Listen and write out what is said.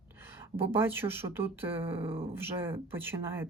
Бо бачу, що тут вже починає.